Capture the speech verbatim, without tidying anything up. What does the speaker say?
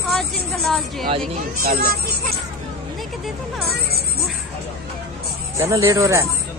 आज इनका last day है। आज नहीं, कल। लेके दे दो ना। चलो लेट हो रहा है।